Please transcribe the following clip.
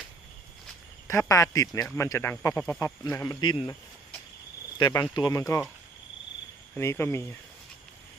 ถ้าปลาติดเนี่ย มันจะดังป๊อปป๊อปป๊อปนะมันดิ้นนะ แต่บางตัวมันก็ อันนี้ก็มี